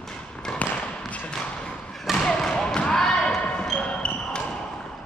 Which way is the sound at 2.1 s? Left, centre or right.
Centre.